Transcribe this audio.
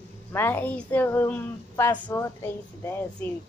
Mas eu faço outra aí, se der, se.